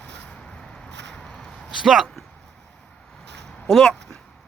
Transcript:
Aslan. Ulu.